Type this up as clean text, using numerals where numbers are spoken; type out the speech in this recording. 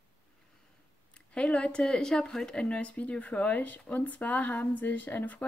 Hey Leute, ich habe heute ein neues Video für euch und zwar haben sich eine Freundin